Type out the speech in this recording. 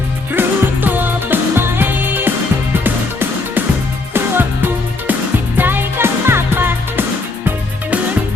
รู้ตัวบ้างไหม ควบคุมจิตใจกันมากไป เหมือน